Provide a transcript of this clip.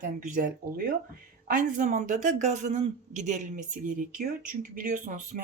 Güzel oluyor. Aynı zamanda da gazının giderilmesi gerekiyor. Çünkü biliyorsunuz.